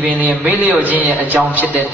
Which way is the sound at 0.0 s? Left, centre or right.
Right.